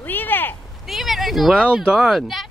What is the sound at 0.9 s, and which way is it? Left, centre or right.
Speech, centre.